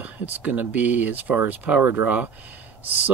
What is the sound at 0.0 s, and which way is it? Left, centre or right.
Speech, right.